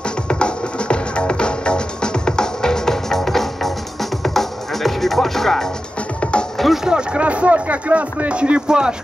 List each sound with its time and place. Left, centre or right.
0.3 s music: left; by 5.7 s centre
6.6 s music: centre
7.2 s speech: right